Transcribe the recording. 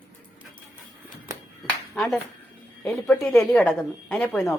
ആണ്ട് എലിപ്പെട്ടിയിൽ എലി കിടക്കുന്നു, അതിനെ പോയി നോക്കാം.